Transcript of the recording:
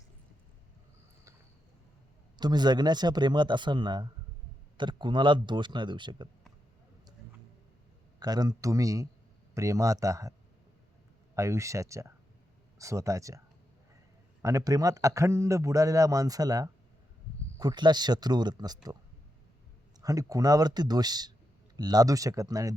तुम्ही जगण्याच्या प्रेमात असाल ना, तर कुणाला दोष नाही देऊ शकत, कारण तुम्ही प्रेमात आहात आयुष्याच्या, स्वतःच्या. आणि प्रेमात अखंड बुडालेल्या माणसाला कुठला शत्रू उरत नसतो आणि कुणावरती दोष लादू शकत नाही.